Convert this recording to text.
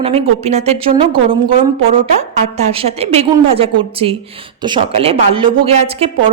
আমি গোপীনাথের জন্য গরম গরম পরোটা আর তার সাথে বেগুন ভাজা করছি। তো সকালে বাল্যভোগে আজকে।